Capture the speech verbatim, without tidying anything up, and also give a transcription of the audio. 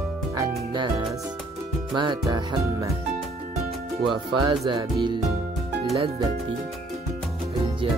An-nas mata hammah wa faza bil ladzati.